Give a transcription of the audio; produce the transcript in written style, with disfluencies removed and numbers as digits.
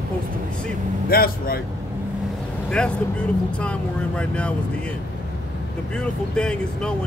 Supposed to receive it. That's right. That's the beautiful time we're in right now is the end. The beautiful thing is knowing.